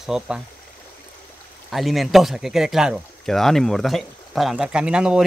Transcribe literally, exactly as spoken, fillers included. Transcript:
Sopa alimentosa, que quede claro. Que da ánimo, ¿verdad? Sí, para andar caminando.